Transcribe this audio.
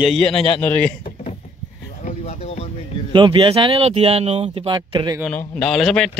Iya nanya Nur iki. Liwate wong minggir. Lho biasane lo dianu, dipager nek kono, ndak oleh sepeda.